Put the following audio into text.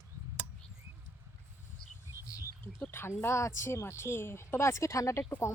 কিন্তু ঠান্ডা আছে মাঠে, তবে আজকে ঠান্ডাটা একটু কম।